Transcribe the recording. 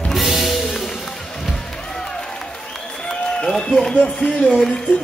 On peut remercier les.